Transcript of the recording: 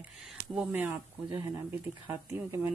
वो मैं आपको जो है ना अभी दिखाती हूँ कि मैंने।